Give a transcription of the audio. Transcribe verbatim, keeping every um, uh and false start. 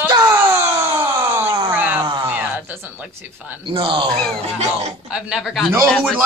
Ah! Crap. Yeah, it doesn't look too fun. No, no. I've never gotten that You know who would much.